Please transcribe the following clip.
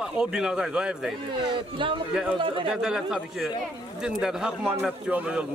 O binadaydı, o evdeydi. Dedeler tabii ki dinden Hak Muhammed yolu.